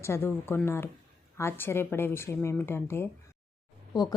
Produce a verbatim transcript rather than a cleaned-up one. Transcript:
చదువుకున్నారు. ఆశ్చర్యపడే విషయం ఏమిటంటే. ఒక.